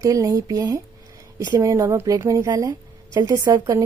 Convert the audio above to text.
तेल नहीं पिए हैं, इसलिए मैंने नॉर्मल प्लेट में निकाला है। चलते सर्व करने।